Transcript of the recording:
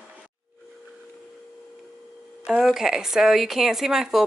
Okay, so you can't see my full